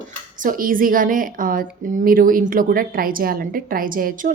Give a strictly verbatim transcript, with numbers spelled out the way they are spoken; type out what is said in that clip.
So ఈజీగానే మీరు ఇంట్లో కూడా ట్రై చేయాలంటే ట్రై చేయొచ్చు.